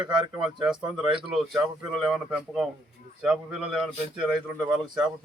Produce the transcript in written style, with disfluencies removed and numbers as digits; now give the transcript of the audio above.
కార్యక్రమాలు చేస్తుంది. రైతులు చేప పిల్లలు ఏమైనా పెంపకం, చేప పిల్లలు ఏమైనా పెంచే రైతులు ఉంటే వాళ్ళకి చేప.